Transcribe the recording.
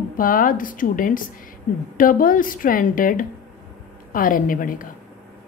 بعد سٹوڈنٹس، ڈبل سٹرینڈڈ آر این اے بنے گا۔